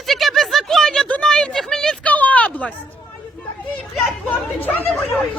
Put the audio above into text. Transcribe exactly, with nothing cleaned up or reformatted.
Яке беззаконня, Дунаївці, Хмельницька область! Такий, блядь, хлопці, чого не воюють?